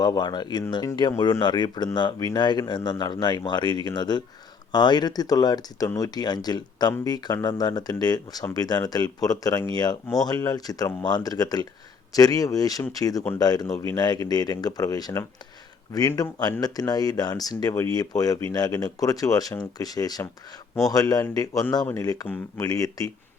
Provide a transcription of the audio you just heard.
യുവാവാണ് ഇന്ന് ഇന്ത്യ മുഴുവൻ അറിയപ്പെടുന്ന വിനായകൻ എന്ന നടനായി മാറിയിരിക്കുന്നത്. 1995-ൽ തമ്പി കണ്ണന്താനത്തിന്റെ സംവിധാനത്തിൽ പുറത്തിറങ്ങിയ മോഹൻലാൽ ചിത്രം മാന്ത്രികത്തിൽ ചെറിയ വേഷം ചെയ്തുകൊണ്ടായിരുന്നു വിനായകന്റെ രംഗപ്രവേശനം. വീണ്ടും അന്നത്തിനായി ഡാൻസിന്റെ വഴിയെ പോയ വിനായകന് കുറച്ച് വർഷങ്ങൾക്ക് ശേഷം മോഹൻലാലിന്റെ ഒന്നാമനിലേക്കും വിളിയെത്തി.